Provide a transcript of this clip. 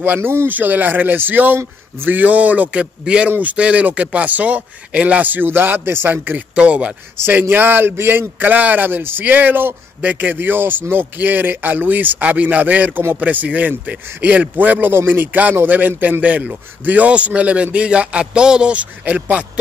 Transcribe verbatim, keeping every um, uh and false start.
Anuncio de la reelección, vio lo que vieron ustedes, lo que pasó en la ciudad de San Cristóbal. Señal bien clara del cielo de que Dios no quiere a Luis Abinader como presidente. Y el pueblo dominicano debe entenderlo. Dios me le bendiga a todos. El pastor.